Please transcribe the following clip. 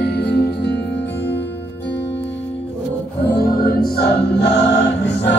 O khun samla Khrista